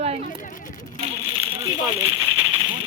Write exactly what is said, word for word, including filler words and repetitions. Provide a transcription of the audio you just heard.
পারে না। কি কমেন্ট?